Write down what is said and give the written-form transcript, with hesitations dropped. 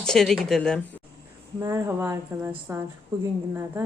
İçeri gidelim. Merhaba arkadaşlar. Bugün günlerden